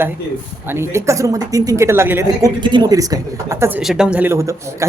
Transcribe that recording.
आहे आणि एकाच रूममध्ये तीन तीन केटल लागलेले आहेत. हे खूप किती मोठी रिस्क आहे. आताच शटडाऊन झालेलं होतं काही.